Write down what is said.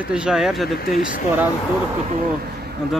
Já era, já deve ter estourado todo, porque eu tô andando.